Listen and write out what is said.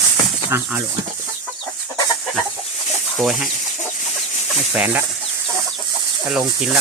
อ่ะเอาลูกอ่ะ โกยให้ ไม่แขวนละ ถ้าลงกินแล้ว